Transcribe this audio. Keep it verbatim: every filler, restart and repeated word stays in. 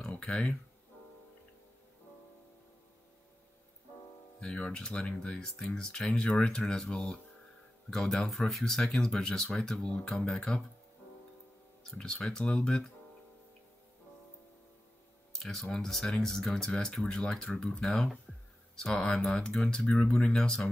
Okay. You are just letting these things change. Your internet will go down for a few seconds, but just wait, it will come back up. So just wait a little bit. Okay, so on the settings, it's going to ask you, would you like to reboot now? So I'm not going to be rebooting now, so I'm